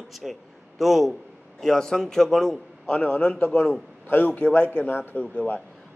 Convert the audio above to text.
છે. તો એ અસંખ્ય ગણું અને અનંત ગણું થયું કહેવાય કે ના થયું કહેવાય?